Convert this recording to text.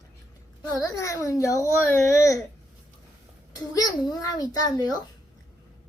어떤 사람은 이거를 두 개 먹는 사람이 있다는데요?